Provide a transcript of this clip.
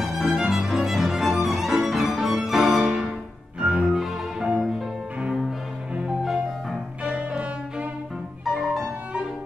(no speech)